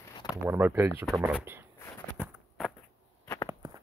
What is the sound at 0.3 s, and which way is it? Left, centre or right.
Speech, centre.